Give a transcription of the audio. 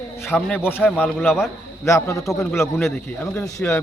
সামনে বসায় মালগুলো আবার যে আপনাদের টোকেনগুলো গুনে দেখি। আমি।